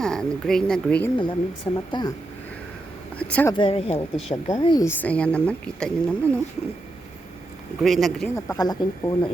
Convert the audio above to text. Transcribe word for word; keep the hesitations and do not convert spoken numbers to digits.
Green na green, malamig sa mata. At saka very healthy siya, guys. Ayan naman, kita nyo naman, oh. Green na green, napakalaking puno.